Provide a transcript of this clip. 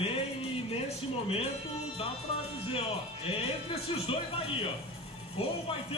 E nesse momento dá para dizer, ó, é entre esses dois aí, ó. Ou vai ter